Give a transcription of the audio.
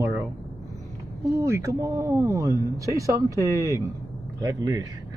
Tomorrow. Uy, come on. Say something. Like this.